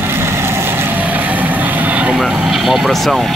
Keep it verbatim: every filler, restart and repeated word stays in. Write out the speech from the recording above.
Uma, uma operação.